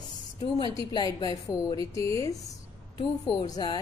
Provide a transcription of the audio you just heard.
2 multiplied by 4, it is 2 fours are.